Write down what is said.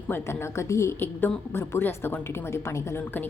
मळताना कधीही एकदम भरपूर जास्त क्वांटिटीमध्ये पाणी घालून कणिक.